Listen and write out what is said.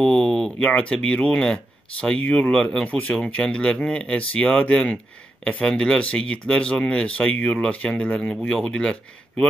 Ya'tebirune sayıyorlar enfusehum kendilerini esyaden efendiler, seyitler sayıyorlar kendilerini bu Yahudiler. Diyorlar.